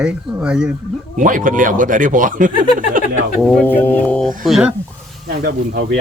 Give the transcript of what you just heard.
ว่าอยู่ ห้วย เพิ่นแล้วเบิดแล้วเด้พ่อ เบิดแล้ว โอ้ คือ ยังแต่บุญผะเหว